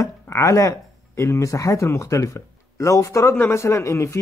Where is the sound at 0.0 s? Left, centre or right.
Left.